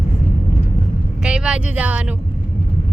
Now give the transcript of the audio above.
કઈ બાજુ જવાનું?